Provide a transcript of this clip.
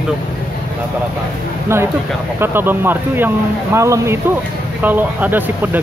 Rata-rata. Nah itu kata Bang Marcu yang malam itu kalau ada si pedagang.